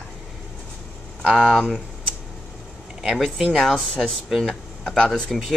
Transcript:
Everything else has been about this computer.